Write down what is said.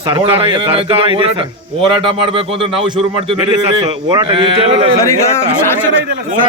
ನೋಡೋಣ, ಏನೇನಾಯ್ತದೆ. ಸರ್ಕಾರ ಇದೆ ಸರ್. ಹೋರಾಟ ಮಾಡ್ಬೇಕು ಅಂದ್ರೆ ನಾವು ಶುರು ಮಾಡ್ತೀವಿ, ನಡೀರಿ. ಎಲ್ಲಿ ಸರ್, ಹೋರಾಟ ನಿಂತೇ ಇಲ್ಲ ಸರ್. ಹೋರಾಟ.